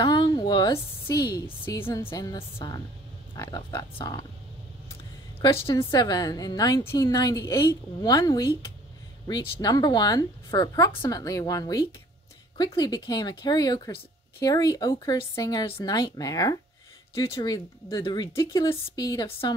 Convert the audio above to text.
Song was C, Seasons in the Sun. I love that song. Question 7. In 1998, 1 week reached number 1 for approximately 1 week, quickly became a karaoke singer's nightmare due to the ridiculous speed of some